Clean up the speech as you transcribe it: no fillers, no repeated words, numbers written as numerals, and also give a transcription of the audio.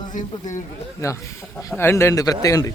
ആ, ഉണ്ട് ഉണ്ട്, പ്രത്യേകം ഉണ്ട്.